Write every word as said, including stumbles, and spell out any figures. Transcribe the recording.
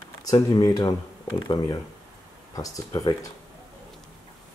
Zentimetern und bei mir passt es perfekt.